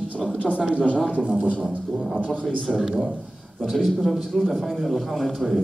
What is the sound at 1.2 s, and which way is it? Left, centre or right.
Speech, right.